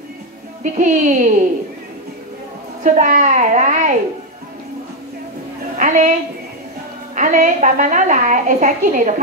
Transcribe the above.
入去，出来，来，按呢，按呢，慢慢仔来，会使紧的就较。